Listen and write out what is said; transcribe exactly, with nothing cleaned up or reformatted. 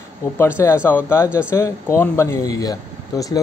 ऊपर से ऐसा होता है जैसे कोन बनी हुई है, तो इसलिए।